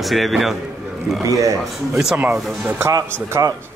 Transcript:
See that video? Beat ass. Are you talking about the cops? The cops?